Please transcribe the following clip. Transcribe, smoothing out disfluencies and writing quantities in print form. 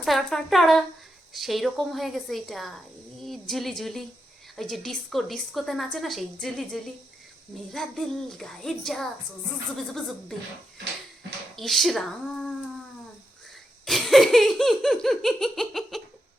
টাড়া সেই রকম হয়ে গেছে এটা। এই ঝুলি ঝুলি, ওই যে ডিস্কোতে নাচে না, সেই ঝুলি ঝুলি, মেরা দিল গায়ে যা জুবি জুবি জুবি, ইসরাম।